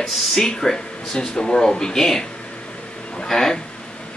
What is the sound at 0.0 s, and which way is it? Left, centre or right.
Speech, centre.